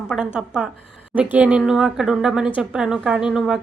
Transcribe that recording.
చంపడం తప్ప. అందుకే నిన్ను అక్కడ ఉండమని చెప్పాను. కానీ నువ్వు.